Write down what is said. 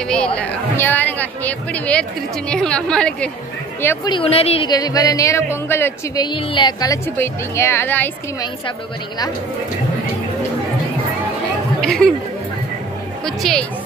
இல்லை. இங்கே பாருங்க எப்படி வேர்த்துருச்சுன்னு எங்கள் அம்மாளுக்கு. எப்படி உணர்றீர்கள்? இவ்வளோ நேரம் பொங்கல் வச்சு வெயிலில் களைச்சி போயிட்டீங்க, அதான் ஐஸ்கிரீம் வாங்கி சாப்பிட போறீங்களா? குச்சி ஐஸ்.